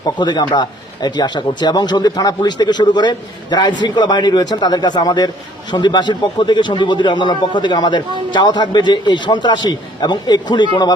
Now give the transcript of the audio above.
পক্ষ থেকে আমরা এটি আশা করছি। এবং সন্দ্বীপ থানা পুলিশ থেকে শুরু করে যারা আইন শৃঙ্খলা বাহিনী রয়েছেন তাদের কাছে আমাদের সন্দ্বীপবাসীর পক্ষ থেকে, সন্দ্বীপ অধিকার আন্দোলনের পক্ষ থেকে আমাদের চাওয়া থাকবে যে এই সন্ত্রাসী এবং এই খুনি কোনোভাবে।